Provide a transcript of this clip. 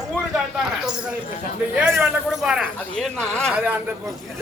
ஊருக்கு அதுதாங்க. இந்த ஏரி வெள்ளம் கூட பாரு. அது ஏன்னா அது அந்த.